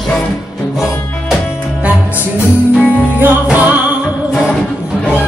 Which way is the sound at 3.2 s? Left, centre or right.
Right.